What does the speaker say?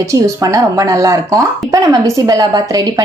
வச்சு யூஸ் பண்ணா ரொம்ப நல்லா இருக்கும். இப்போ நம்ம பிசிபெல்லா பாத் ரெடி.